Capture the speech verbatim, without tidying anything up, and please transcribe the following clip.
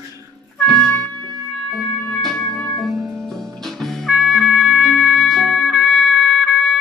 (no speech)